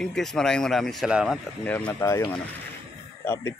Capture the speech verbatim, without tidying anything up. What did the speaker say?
Guys, maraming maraming salamat at meron na tayong ano, update.